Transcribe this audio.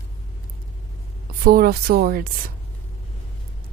Four of Swords.